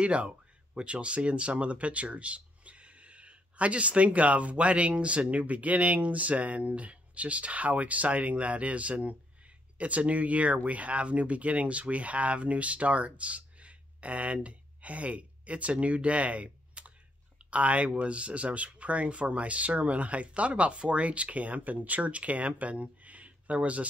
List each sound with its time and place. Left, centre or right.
0.0 s speech: right